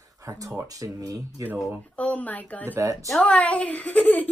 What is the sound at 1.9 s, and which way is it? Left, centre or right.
A woman's voice, centre.